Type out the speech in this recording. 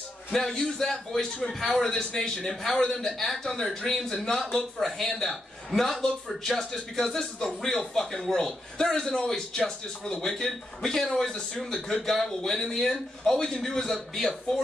Now use that voice to empower this nation, empower them to act on their dreams and not look for a handout, not look for justice, because this is the real fucking world. There isn't always justice for the wicked. We can't always assume the good guy will win in the end. All we can do is be a force.